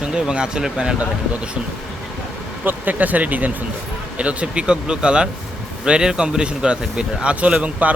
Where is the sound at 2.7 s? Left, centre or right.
Right.